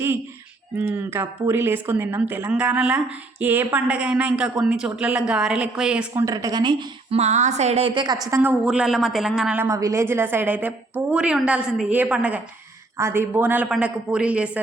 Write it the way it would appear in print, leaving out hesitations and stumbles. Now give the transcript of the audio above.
ఇంకా పూరీలు వేసుకొని తిన్నాం. తెలంగాణలో ఏ పండగ అయినా ఇంకా కొన్ని చోట్లలో గారెలు ఎక్కువ చేసుకుంటారట, కానీ మా సైడ్ అయితే ఖచ్చితంగా ఊర్లలో, మా తెలంగాణలో మా విలేజ్ల సైడ్ అయితే పూరి ఉండాల్సింది ఏ పండగ. అది బోనాల పండగకు పూరీలు చేస్తారు.